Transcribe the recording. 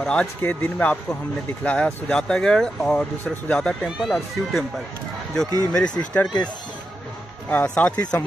और आज के दिन में आपको हमने दिखलाया सुजातागढ़ और दूसरा सुजाता टेम्पल और शिव टेम्पल, जो कि मेरी सिस्टर के साथ ही।